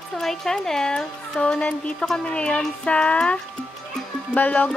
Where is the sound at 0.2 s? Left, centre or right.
Centre.